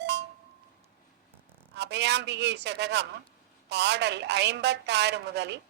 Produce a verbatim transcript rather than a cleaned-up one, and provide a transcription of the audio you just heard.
அபயாம்பிகை சதகம் பாடல் ஐம்பத்தாறு முதல்.